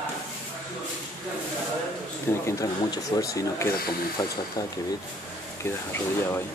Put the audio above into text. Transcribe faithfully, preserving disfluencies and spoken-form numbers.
Tiene que entrar con mucha fuerza y no queda como un falso ataque, ¿viste? Quedas arrodillado ahí.